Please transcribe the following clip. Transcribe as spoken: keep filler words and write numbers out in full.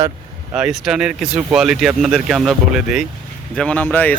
স্ট্যান্ডের কিছু কোয়ালিটি আপনাদেরকে আমরা বলে দেই। যেমন আমরা।